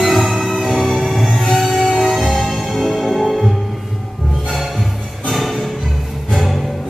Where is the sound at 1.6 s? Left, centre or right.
Centre.